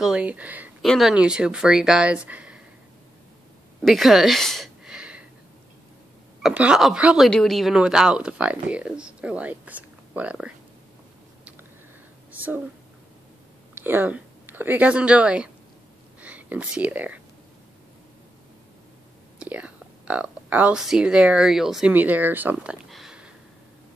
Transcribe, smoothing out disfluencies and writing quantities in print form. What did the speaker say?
And on YouTube for you guys, because I'll probably do it even without the 5 views or likes, whatever. So, yeah, hope you guys enjoy, and see you there. Yeah, I'll see you there, or you'll see me there or something.